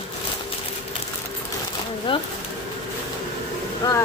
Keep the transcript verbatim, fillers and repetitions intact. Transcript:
There we go.